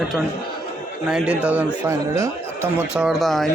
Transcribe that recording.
19,500, 19,500.